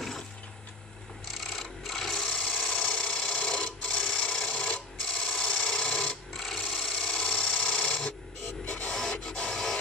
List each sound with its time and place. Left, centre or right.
1.2 s a sound: centre
2.8 s sewing machine: left
4.0 s printer: centre
4.9 s a sound: centre
6.3 s wood: centre
8.6 s rub: left
8.9 s rub: centre
9.2 s printer: left
9.5 s printer: centre